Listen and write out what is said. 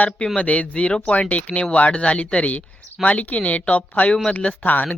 TRPमध्ये 0.1ने वाढ झाली तरी मालिकेने टॉप 5मधलं स्थान.